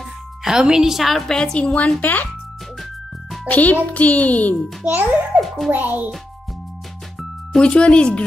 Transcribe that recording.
How many Sour Patch in one pack? 15. Gray. Which one is